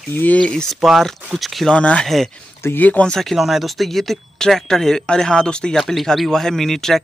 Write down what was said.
ये इस पार कुछ खिलौना है, तो ये कौन सा खिलौना है दोस्तों? ये तो एक ट्रैक्टर है। अरे हाँ दोस्तों, यहाँ पे लिखा भी हुआ है मिनी।